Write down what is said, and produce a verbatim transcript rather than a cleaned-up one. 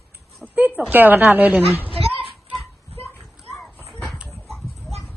ติดสแก้วขนาดเลยเดี๋ยวนี้